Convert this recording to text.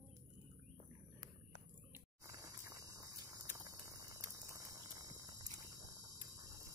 (no speech)